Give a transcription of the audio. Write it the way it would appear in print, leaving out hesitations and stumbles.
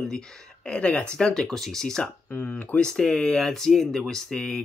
Ragazzi, tanto è così, si sa, queste aziende, queste